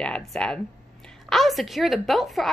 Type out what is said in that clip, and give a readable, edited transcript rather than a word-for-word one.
Dad said. I'll secure the boat for